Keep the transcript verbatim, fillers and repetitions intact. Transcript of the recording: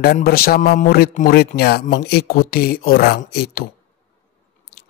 Dan bersama murid-muridnya mengikuti orang itu.